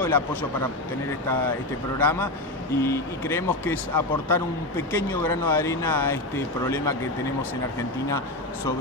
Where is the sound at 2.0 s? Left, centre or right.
Centre.